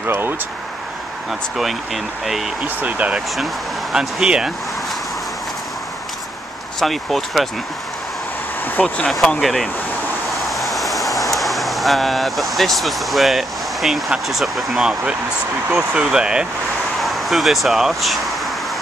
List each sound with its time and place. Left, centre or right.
0.0 s speech: right
2.2 s speech: centre
2.6 s speech: right
3.9 s speech: centre
6.8 s speech: centre
8.8 s speech: centre
9.4 s speech: centre
10.3 s vehicle: centre
11.3 s speech: centre
17.0 s speech: centre